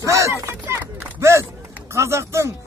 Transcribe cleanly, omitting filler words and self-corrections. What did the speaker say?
Біз қазақтың.